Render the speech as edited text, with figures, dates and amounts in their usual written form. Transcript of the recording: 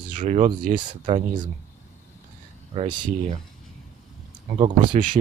Живет здесь сатанизм в России. Ну, только просвещение.